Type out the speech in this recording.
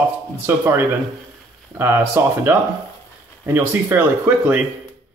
The soap's already been softened up, and you'll see fairly quickly